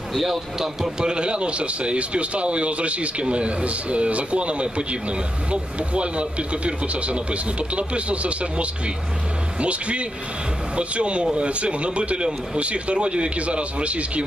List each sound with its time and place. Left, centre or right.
0.1 s a man's voice: centre; by 14.2 s right